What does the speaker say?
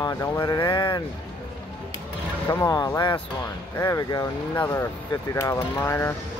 On, don't let it end. Come on, last one. There we go, another $50 minor.